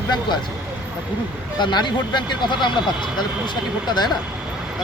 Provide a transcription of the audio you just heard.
ব্যাংকও আছে। তা নারী ভোট ব্যাংকের কথাটা আমরা ভাবছি, তাহলে পুরুষরা কি ভোটটা দেয় না?